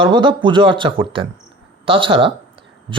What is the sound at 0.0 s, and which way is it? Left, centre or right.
A man's voice, centre.